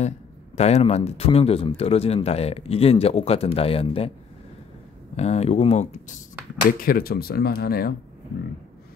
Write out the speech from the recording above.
다이아는 맞는데 투명도 좀 떨어지는 다이아. 이게 이제 옷 같은 다이아인데, 요거 뭐 몇 캐럿 좀 쓸만하네요.